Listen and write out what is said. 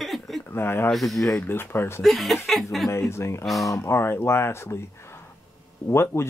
Nah, how could you hate this person? She's amazing. All right, lastly, what would